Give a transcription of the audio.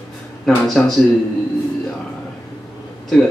那像是这个。